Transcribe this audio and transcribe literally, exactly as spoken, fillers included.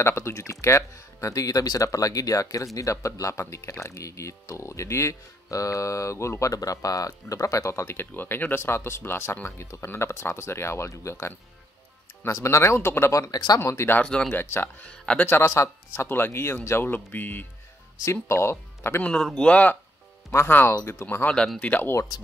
Dapat tujuh tiket, nanti kita bisa dapat lagi di akhir ini dapat delapan tiket lagi gitu. Jadi eh, gue lupa ada berapa, udah berapa ya total tiket gue. Kayaknya udah seratus belasan lah gitu, karena dapat seratus dari awal juga kan. Nah, sebenarnya untuk mendapatkan Examon tidak harus dengan gacha. Ada cara sat- satu lagi yang jauh lebih simple, tapi menurut gue mahal gitu, mahal dan tidak worth.